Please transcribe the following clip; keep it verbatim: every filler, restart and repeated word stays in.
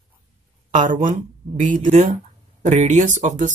R one be the radius of the